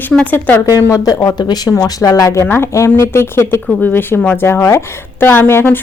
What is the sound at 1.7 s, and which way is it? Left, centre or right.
Speech, left.